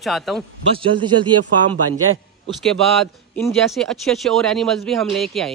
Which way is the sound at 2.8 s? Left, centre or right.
Centre.